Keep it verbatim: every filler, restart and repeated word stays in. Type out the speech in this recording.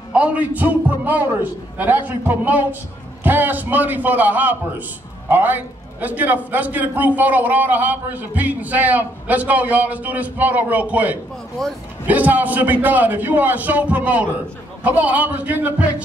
Only two promoters that actually promotes cash money for the Hoppers. All right? Let's get a let's get a group photo with all the Hoppers and Pete and Sam. Let's go, y'all. Let's do this photo real quick. This house should be done. If you are a show promoter, come on, Hoppers, get in the picture.